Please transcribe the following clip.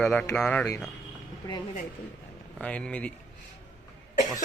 కదా అట్లా అని అడిగిన. ఇప్పుడు 8 అవుతుంది కదా. 8.